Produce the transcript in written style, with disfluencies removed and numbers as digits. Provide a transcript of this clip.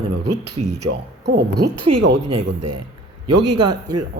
루트 2죠. 그럼 루트 2가 어디냐 이건데 여기가 1.